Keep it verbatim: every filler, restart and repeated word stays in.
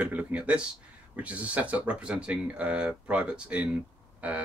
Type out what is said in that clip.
Going to be looking at this, which is a setup representing uh, privates in uh,